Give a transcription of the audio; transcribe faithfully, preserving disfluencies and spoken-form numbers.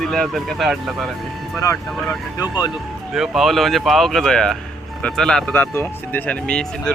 दिल्याबद्दल कसा वाटला सरांनी? बरं वाटतं, बरं वाटतं. देव पावलो. देव पावलं म्हणजे पावकच या. तर चला, आता जातो सिद्धेश आणि मी सिंधू.